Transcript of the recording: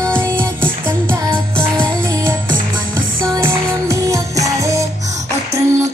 Día te cantaba todo el día, tu mano sobre la mía otra vez, otra noche.